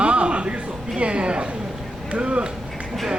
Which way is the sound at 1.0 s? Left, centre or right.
Right.